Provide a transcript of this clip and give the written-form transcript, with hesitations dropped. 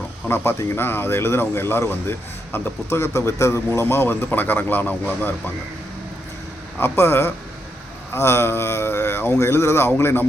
ஆனால் பார்த்தீங்கன்னா அதை எழுதுனவங்க எல்லோரும் வந்து அந்த புத்தகத்தை விற்றது மூலமாக வந்து பணக்காரங்களானவங்களாக தான் இருப்பாங்க. அப்போ அவங்க எழுதுறதை அவங்களே.